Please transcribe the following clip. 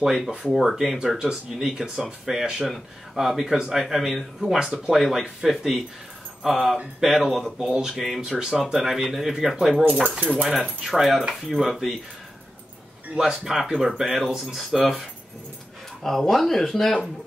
Played before, games are just unique in some fashion, because I mean, who wants to play like 50 Battle of the Bulge games or something? I mean, if you're going to play World War II, why not try out a few of the less popular battles and stuff? One is not.